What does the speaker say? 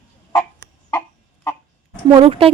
মোরগটা।